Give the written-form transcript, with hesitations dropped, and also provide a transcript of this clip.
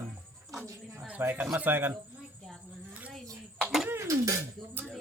มาซอยกันมาซอยกัน มาจากมหาลัยนี่จบมา